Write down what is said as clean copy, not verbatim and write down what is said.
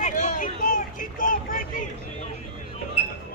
Keep going, keep going, Frankie.